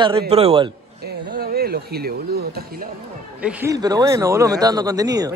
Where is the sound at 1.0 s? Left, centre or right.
Right.